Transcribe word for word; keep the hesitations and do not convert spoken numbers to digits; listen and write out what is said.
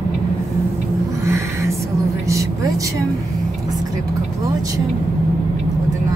Соловей щебече, скрипка плаче.